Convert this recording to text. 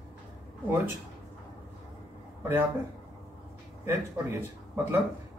OH और यहाँ पे H और H, मतलब।